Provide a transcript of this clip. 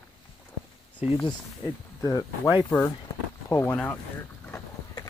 So you just, the wiper, pull one out here.